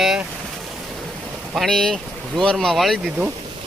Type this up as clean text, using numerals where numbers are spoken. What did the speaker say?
પાણી જુવારમાં વાળી દીધું.